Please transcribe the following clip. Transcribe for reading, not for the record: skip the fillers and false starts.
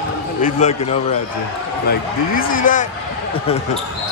He's looking over at you. Like, did you see that?